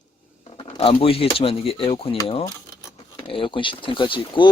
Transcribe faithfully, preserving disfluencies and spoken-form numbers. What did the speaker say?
안 보이시겠지만 이게 에어컨이에요. 에어컨 시스템까지 있고.